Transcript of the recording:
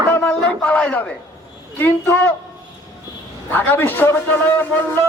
মারলেই পালাই যাবে। কিন্তু ঢাকা বিশ্ববিদ্যালয়ে মরল।